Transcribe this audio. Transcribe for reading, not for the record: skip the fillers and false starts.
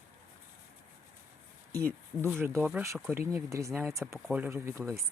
І дуже добре, що коріння відрізняється по кольору від листя.